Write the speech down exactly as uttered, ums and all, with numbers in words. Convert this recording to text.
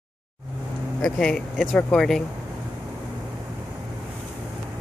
Okay, it's recording.